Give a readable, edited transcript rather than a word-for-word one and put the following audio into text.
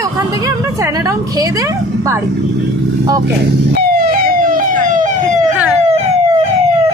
ওখান থেকে আমরা চায়না টাউন খেয়ে দে বাড়ি। ওকে, হ্যাঁ।